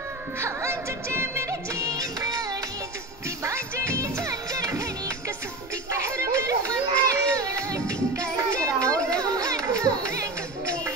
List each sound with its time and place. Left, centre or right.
0.4 s music: right
1.5 s music of bollywood: right
3.4 s music: right
7.9 s music: right
8.5 s children playing: right
9.2 s music: right